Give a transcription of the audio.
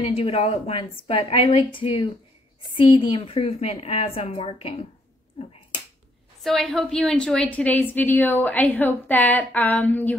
And do it all at once, but I like to see the improvement as I'm working. Okay. So I hope you enjoyed today's video. I hope that you